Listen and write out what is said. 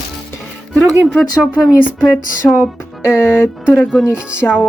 Drugim pet shopem jest pet shop, którego nie chciałam.